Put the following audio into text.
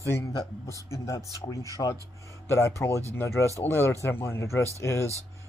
Thing that was in that screenshot that I probably didn't address. The only other thing I'm going to address is